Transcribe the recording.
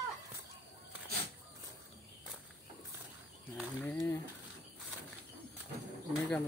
Nah, ini kami.